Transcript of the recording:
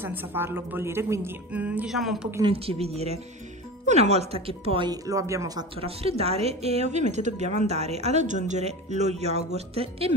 Senza farlo bollire, quindi diciamo un pochino intiepidire. Una volta che poi lo abbiamo fatto raffreddare, e ovviamente dobbiamo andare ad aggiungere lo yogurt e